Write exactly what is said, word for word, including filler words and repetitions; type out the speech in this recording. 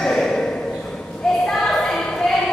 Estamos enfermos.